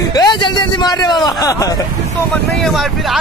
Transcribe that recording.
ए जल्दी जल्दी मार रे बाबा। तो मन नहीं है भाई फिर।